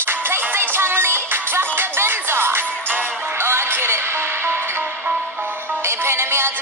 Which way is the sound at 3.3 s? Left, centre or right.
Right.